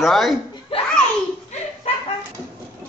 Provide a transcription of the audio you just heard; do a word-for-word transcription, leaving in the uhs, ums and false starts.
Right?